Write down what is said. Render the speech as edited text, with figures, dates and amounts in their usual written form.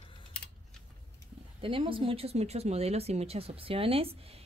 Tenemos muchos, muchos modelos y muchas opciones.